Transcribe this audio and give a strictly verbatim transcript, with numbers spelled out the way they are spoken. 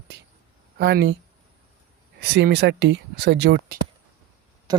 आणि सेमीसाठी सज्ज होती. तर.